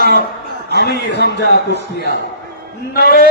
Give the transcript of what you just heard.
Amir Hamza Kushtia.